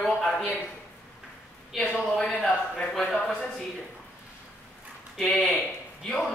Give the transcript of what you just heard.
Ardiente. Y esos jóvenes, la respuesta fue sencilla: que Dios